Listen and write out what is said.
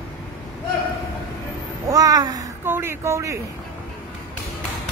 哇，够力够力！